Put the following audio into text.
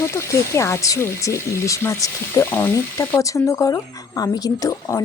মতো কে কে আছো যে ইলিশ মাছ খেতে অনেকটা পছন্দ করো? আমি কিন্তু।